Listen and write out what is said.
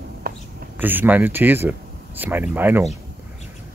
Das ist meine These, das ist meine Meinung.